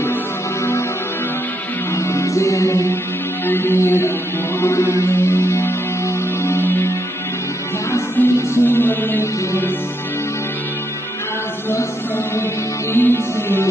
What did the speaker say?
I did, and yet I won. Passed into Olympus as was thrown into.